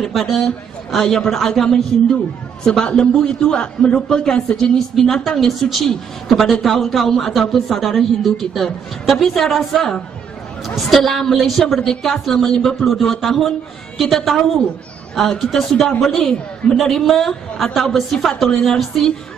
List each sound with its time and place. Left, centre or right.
0.0 s a woman's voice: centre